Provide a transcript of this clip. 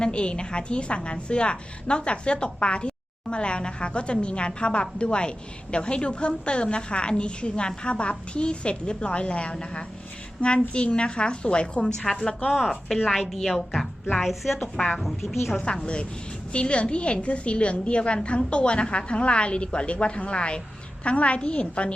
นั่นเองนะคะ ที่สั่งงานเสื้อนอกจากเสื้อตกปลาที่มาแล้วนะคะ ก็จะมีงานผ้าบัฟด้วย เดี๋ยวให้ดูเพิ่มเติมนะคะ อันนี้คืองานผ้าบัฟที่เสร็จเรียบร้อยแล้วนะคะ งานจริงนะคะ สวยคมชัดแล้วก็เป็นลายเดียวกับลายเสื้อตกปลาของที่พี่เขาสั่งเลย สีเหลืองที่เห็นคือสีเหลืองเดียวกันทั้งตัวนะคะ ทั้งลายเลยดีกว่าเรียกว่าทั้งลาย ทั้งลายที่เห็นตอนนี้